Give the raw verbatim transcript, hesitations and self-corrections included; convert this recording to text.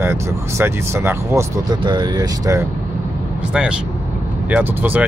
Садиться на хвост. Вот это, я считаю... Знаешь, я тут возвращаюсь.